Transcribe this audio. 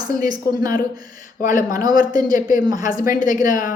ఆస్తులు తీసుకుంటున్నారు. వాళ్ళు మనోవర్తి అని చెప్పి హస్బెండ్ దగ్గర.